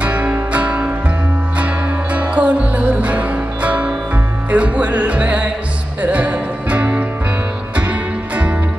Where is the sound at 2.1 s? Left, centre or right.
Right.